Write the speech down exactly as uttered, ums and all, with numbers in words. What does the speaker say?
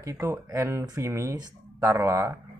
Itu Envy Me Starla.